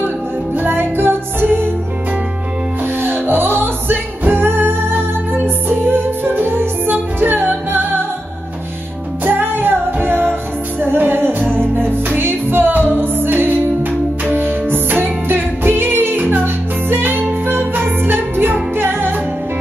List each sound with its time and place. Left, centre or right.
0.6 s music: right
3.0 s music: right
9.2 s music: right